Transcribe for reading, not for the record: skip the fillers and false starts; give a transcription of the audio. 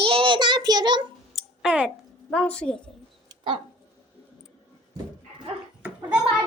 Ne yapıyorum? Evet. Ben su getireyim. Tamam. Burada.